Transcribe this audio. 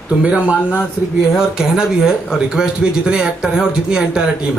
तो मेरा मानना सिर्फ ये है और कहना भी है और रिक्वेस्ट भी, जितने एक्टर हैं और जितनी एंटायर टीम।